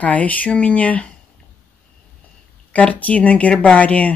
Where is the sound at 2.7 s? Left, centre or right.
Left.